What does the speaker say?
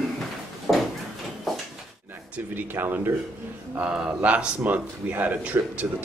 An activity calendar. Last month we had a trip to the